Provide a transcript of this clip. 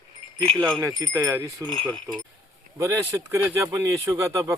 पीक लावण्याची तयारी सुरू करतो. बऱ्याच शेतकऱ्याची आपण यशोगाथा.